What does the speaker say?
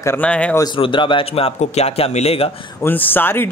करना है और इस रुद्रा बैच में आपको क्या क्या मिलेगा, उन सारी।